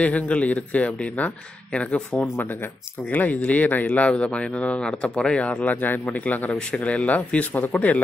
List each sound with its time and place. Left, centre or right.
0.0 s speech: left